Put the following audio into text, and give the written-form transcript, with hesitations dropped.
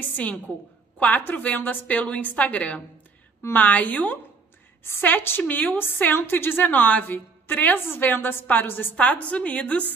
4 vendas pelo Instagram. Maio, 7.119, 3 vendas para os Estados Unidos.